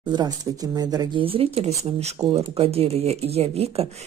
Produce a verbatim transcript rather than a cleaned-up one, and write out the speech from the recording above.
Здравствуйте, мои дорогие зрители, с вами Школа Рукоделия и я, Вика.